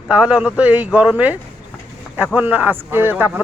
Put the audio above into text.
তাহলে অন্তত এই গরমে এখন আজকে তাপমাত্রা।